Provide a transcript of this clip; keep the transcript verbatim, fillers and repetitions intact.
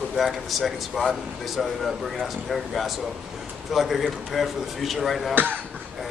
Put back in the second spot, and they started uh, bringing out some younger guys. So I feel like they're getting prepared for the future right now.